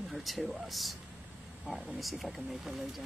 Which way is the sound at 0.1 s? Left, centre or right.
Centre.